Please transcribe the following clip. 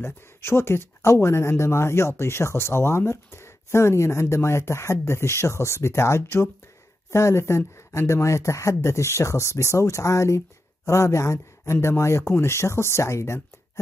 شوكت؟ أولا عندما يعطي شخص أوامر، ثانيا عندما يتحدث الشخص بتعجب، ثالثا عندما يتحدث الشخص بصوت عالي، رابعا عندما يكون الشخص سعيدا.